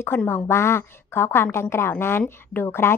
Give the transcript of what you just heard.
คนมองว่าข้อความดังกล่าวนั้นดูคลาด